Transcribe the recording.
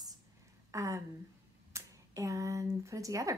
And put it together.